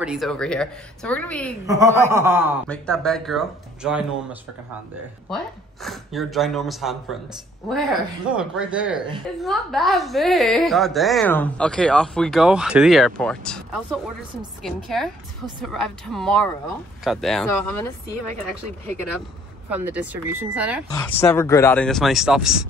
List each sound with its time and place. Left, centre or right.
0.0 s a woman's voice: centre
1.7 s speech: centre
2.7 s a woman's voice: centre
19.7 s speech: centre
20.9 s a woman's voice: centre